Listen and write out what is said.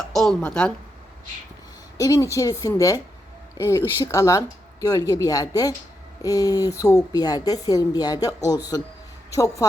Olmadan evin içerisinde ışık alan gölge bir yerde, soğuk bir yerde, serin bir yerde olsun. Çok fazla.